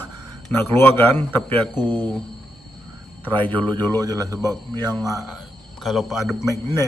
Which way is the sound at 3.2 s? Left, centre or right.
Centre.